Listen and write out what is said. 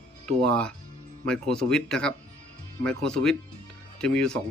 ตัว micro switch นะครับ micro switch จะมีอยู่ 2